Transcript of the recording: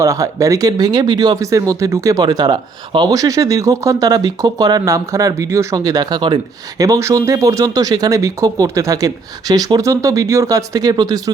করা হয়। ব্যারিকেড ভেঙে বিডিও অফিসের মধ্যে ঢুকে পড়ে তারা। অবশেষে দীর্ঘক্ষণ তারা বিক্ষোভ করার নামখানার বিডিওর সঙ্গে দেখা করেন এবং সন্ধে পর্যন্ত সেখানে বিক্ষোভ করতে থাকেন। শেষ পর্যন্ত বিডিওর কাছ থেকে প্রতিশ্রুতি।